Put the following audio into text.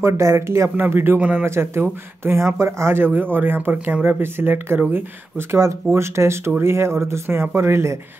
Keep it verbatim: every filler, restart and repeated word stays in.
पर डायरेक्टली अपना वीडियो बनाना चाहते हो तो यहाँ पर आ जाओगे और यहाँ पर कैमरा पे सिलेक्ट करोगे। उसके बाद पोस्ट है, स्टोरी है और दोस्तों यहाँ पर रील है।